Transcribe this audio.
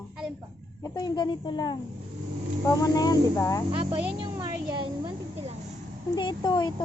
Alin po? Ito yung ganito lang. Common na yan, di ba? Apo, yan yung Marian, 150 lang. Hindi ito.